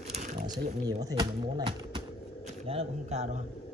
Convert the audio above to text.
Sử dụng nhiều thì mình mua này, giá nó cũng không cao đâu ha.